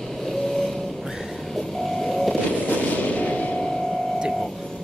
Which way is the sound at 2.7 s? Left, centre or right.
Left.